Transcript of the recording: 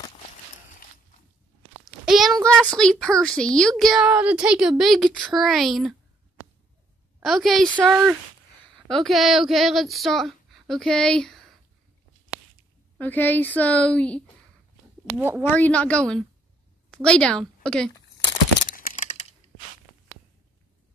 And lastly, Percy, you gotta take a big train. Okay, sir. Okay, let's start. Okay. Okay, so why are you not going? Lay down. Okay.